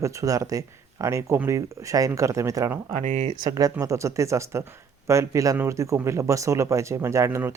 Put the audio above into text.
सुधारते आणि कोंबडी शाईन करते मित्रांनो. आणि सगळ्यात महत्त्वाचं तेच असतं, पिलांवरती कोंबडीला बसवलं पाहिजे, म्हणजे अंड्यांवरती.